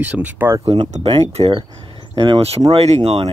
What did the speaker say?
Some sparkling up the bank there, and there was some writing on it.